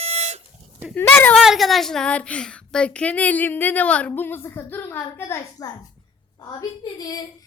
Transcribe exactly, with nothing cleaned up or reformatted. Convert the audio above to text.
Merhaba arkadaşlar. Bakın elimde ne var? Bu mızıka. Durun arkadaşlar. Daha bitmedi.